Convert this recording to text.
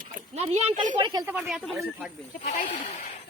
না রিয়ান তাহলে পরে খেলতে পারবে, এত বেলুন সে ফাটাই তো দিবে।